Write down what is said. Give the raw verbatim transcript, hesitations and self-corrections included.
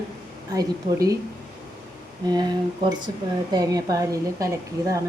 അരിപ്പൊടി കുറച്ച് തേങ്ങാപ്പാലിൽ കലക്കിയതാണ്.